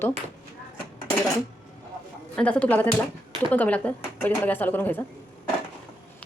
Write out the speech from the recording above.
पहिले टाकून. आणि जास्त तूप लागत नाही त्याला, तूप पण कमी लागतं. पहिले थोडा गॅस चालू करून घ्यायचा.